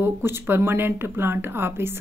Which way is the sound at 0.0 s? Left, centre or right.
Right.